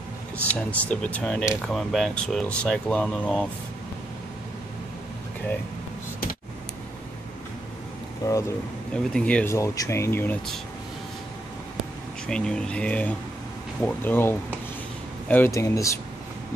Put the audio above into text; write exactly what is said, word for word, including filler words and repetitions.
You can sense the return air coming back, so it'll cycle on and off. Okay. For other, everything here is all Trane units. Trane unit here. They're all, everything in this.